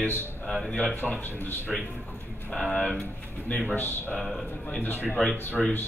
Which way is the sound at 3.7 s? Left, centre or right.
Left.